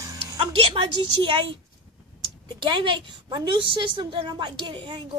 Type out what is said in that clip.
I'm getting my GTA, the game, my new system that I might get, it ain't going.